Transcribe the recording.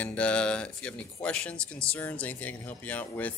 And if you have any questions, concerns, anything I can help you out with,